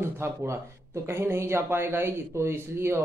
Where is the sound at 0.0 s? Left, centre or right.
Right.